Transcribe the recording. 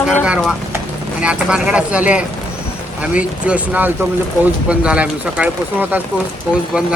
गारवा. आणि आता भानगड असं झाले, आम्ही जोशना आलतो म्हणजे पाऊस बंद झाला. म्हणजे सकाळीपासून होताच पाऊस, पाऊस बंद.